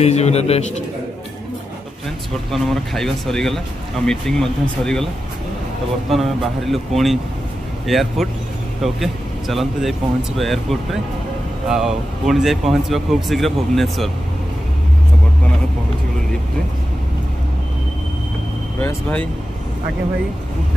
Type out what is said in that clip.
ହେଇଛି ପୁରା ଟେଷ୍ଟ। ତ ଫ୍ରେଣ୍ଡସ୍, ବର୍ତ୍ତମାନ ଆମର ଖାଇବା ସରିଗଲା ଆଉ ମିଟିଂ ମଧ୍ୟ ସରିଗଲା। ତ ବର୍ତ୍ତମାନ ଆମେ ବାହାରିଲୁ ପୁଣି ଏୟାରପୋର୍ଟ। ତ ଓକେ, ଚାଲନ୍ତୁ ଯାଇ ପହଞ୍ଚିବା ଏୟାରପୋର୍ଟରେ ଆଉ ପୁଣି ଯାଇ ପହଞ୍ଚିବା ଖୁବ୍ ଶୀଘ୍ର ଭୁବନେଶ୍ୱର। ତ ବର୍ତ୍ତମାନ ଆମେ ପହଞ୍ଚିଗଲୁ ଲିଫ୍ଟରେ। ପ୍ରୟାସ ଭାଇ। ଆଜ୍ଞା ଭାଇ।